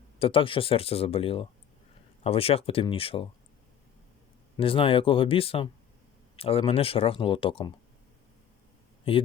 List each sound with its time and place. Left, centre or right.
0.2 s speech: left
4.5 s speech: left
9.1 s speech: left